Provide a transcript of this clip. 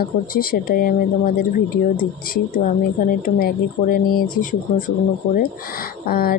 করছি সেটাই আমি তোমাদের ভিডিও দিচ্ছি। তো আমি এখানে একটু ম্যাগি করে নিয়েছি শুকনো শুকনো করে, আর।